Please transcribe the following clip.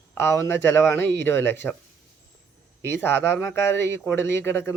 ആവുന്ന ചിലവാണ് ഈ 20 ലക്ഷം. ഈ സാധാരണക്കാർ ഈ കുടലിൽ കിടക്കുന്ന.